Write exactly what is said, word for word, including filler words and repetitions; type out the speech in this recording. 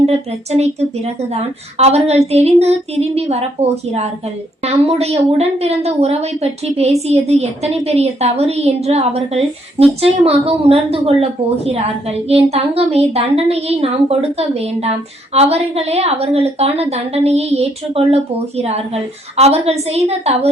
பிரச்சனைக்கு பிறகுதான் அவர்கள் தெரிந்து திரும்பி வரப்போகிறார்கள். நம்முடைய உடன் பிறந்த உறவை பற்றி பேசியது எத்தனை பெரிய தவறு என்று அவர்கள் நிச்சயமாக உணர்ந்து கொள்ளப் போகிறார்கள். என் தங்கமே, தண்டனையை நாம் கொடுக்க வேண்டாம். அவர்களே அவர்களுக்கான தண்டனையை ஏற்றுக்கொள்ளப் போகிறார்கள். அவர்கள் செய்த தவறு.